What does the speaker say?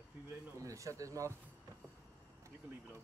People, they know. Want me to shut this mouth? You can leave it open.